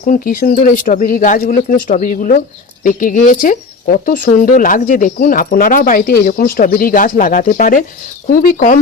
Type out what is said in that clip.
দেখুন কি সুন্দর এই স্ট্রবেরি গাছগুলো, কিন্তু স্ট্রবেরিগুলো পেকে গিয়েছে, কত সুন্দর লাগছে দেখুন। আপনারাও বাড়িতে এরকম স্ট্রবেরি গাছ লাগাতে পারেন, খুবই কম।